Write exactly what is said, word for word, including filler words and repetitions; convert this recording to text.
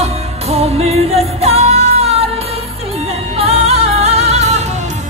Comme une star du cinéma.